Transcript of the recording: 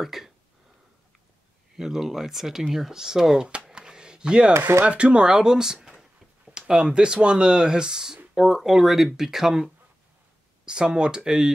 Here, the light setting here. So yeah, so I have two more albums. This one has already become somewhat a